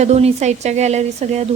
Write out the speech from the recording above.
दोन्ही साईडच्या गॅलरी सगळ्या.